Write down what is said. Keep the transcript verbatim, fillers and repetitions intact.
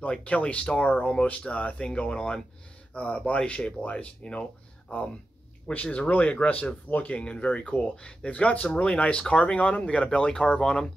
like Kelly Starr almost uh, thing going on, uh, body shape wise, you know, um, which is a really aggressive looking and very cool. They've got some really nice carving on them. They got a belly carve on them.